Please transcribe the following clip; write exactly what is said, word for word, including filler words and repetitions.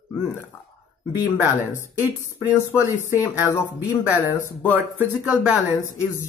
beam balance. Its principle is same as of beam balance, but physical balance is